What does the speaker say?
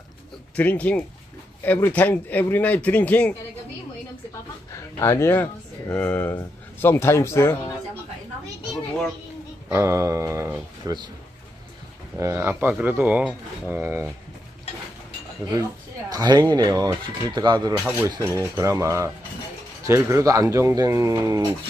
Drinking every time, every night drinking? Kada gabi mo inom si Papa? 아니야? 어, sometimes. Work. 어, 그렇죠. 아빠 그래도 다행이네요. Security guard를 하고 있으니 그나마 제일 그래도 안정된.